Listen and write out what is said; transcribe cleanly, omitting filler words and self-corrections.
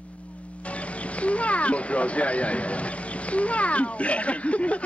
No. Girls, yeah. No.